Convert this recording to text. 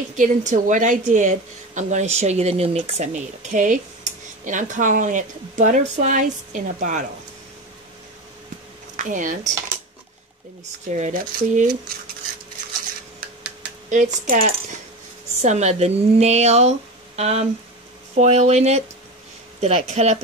Get into what I did, I'm going to show you the new mix I made, okay? And I'm calling it Butterflies in a Bottle. And let me stir it up for you. It's got some of the nail foil in it that I cut up.